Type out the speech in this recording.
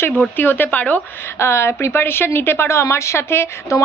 ভর্তি হতে পারো, প্রিপারেশান নিতে পারো আমার সাথে। তোমার।